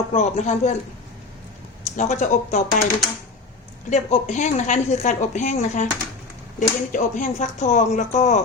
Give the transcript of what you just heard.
กรอบๆนะคะเพื่อน เราก็จะอบต่อไปนะคะ เรียกอบแห้งนะคะ นี่คือการอบแห้งนะคะ เดี๋ยวเย็นนี้จะอบแห้งฟักทองแล้วก็